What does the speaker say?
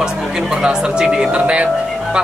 Mungkin pernah searching di internet, Pak.